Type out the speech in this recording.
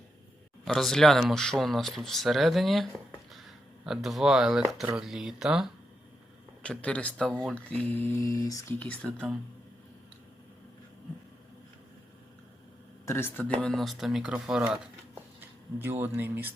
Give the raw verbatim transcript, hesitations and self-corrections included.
Розглянемо, що у нас тут всередині. Два електроліта. чотириста вольт і скількись тут там триста дев'яносто мікрофарад. Діодний міст.